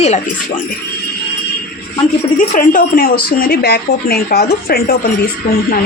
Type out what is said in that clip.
ఇలా తీసుకోండి. మనకి ఇప్పుడు ఇది ఫ్రంట్ ఓపెన్ వస్తుందండి, బ్యాక్ ఓపెన్ ఏం కాదు. ఫ్రంట్ ఓపెన్ తీసుకుంటున్నాను.